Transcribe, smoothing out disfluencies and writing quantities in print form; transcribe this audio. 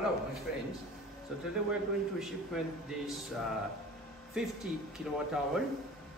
Hello my friends, so today we're going to shipment this 50 kilowatt hour.